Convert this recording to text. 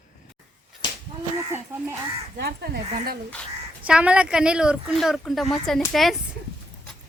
శ్యామలక్క నీళ్ళు ఉరుక్కుంటూ ఉరుక్కుంటూ వచ్చింది ఫ్రెండ్స్.